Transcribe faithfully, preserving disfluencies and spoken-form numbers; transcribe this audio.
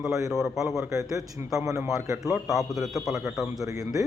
వందల ఇరవై రూపాయల వరకు అయితే చింతామణి మార్కెట్లో టాప్ ధర అయితే పలకటం జరిగింది.